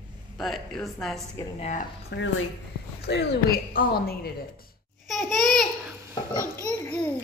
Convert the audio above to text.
But it was nice to get a nap. Clearly we all needed it.